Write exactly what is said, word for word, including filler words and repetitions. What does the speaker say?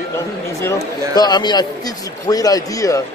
You know? But I mean, I think it's a great idea.